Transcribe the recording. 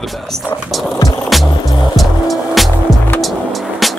The best.